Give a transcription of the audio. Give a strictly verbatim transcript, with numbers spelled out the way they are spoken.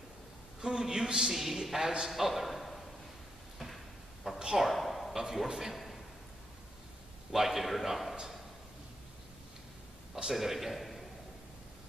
Who you see as other are part of your family, like it or not. I'll say that again.